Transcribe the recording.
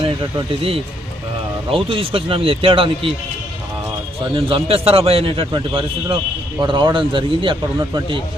అనేటటువంటిది రౌతు తీసుకొచ్చి నా మీద ఎత్తేయడానికి నేను చంపేస్తారా భయ్ అనేటటువంటి పరిస్థితిలో వాడు రావడం జరిగింది. అక్కడ ఉన్నటువంటి